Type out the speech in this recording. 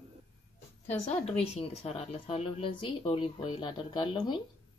ከዛ dressing እሰራለታለሁ። ለዚህ olive oil አደርጋለሁኝ።